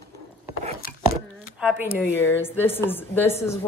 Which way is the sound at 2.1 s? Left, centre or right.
Centre.